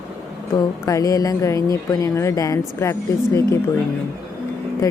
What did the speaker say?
ഇപ്പോൾ കളിയെല്ലാം കഴിഞ്ഞിപ്പോൾ ഞങ്ങൾ ഡാൻസ് പ്രാക്ടീസിലേക്ക് പോയിരുന്നു.